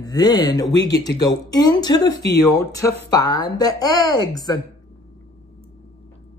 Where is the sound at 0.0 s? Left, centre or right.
Centre.